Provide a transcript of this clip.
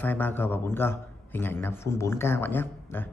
3G và 4G, hình ảnh là full 4K các bạn nhé. Đây.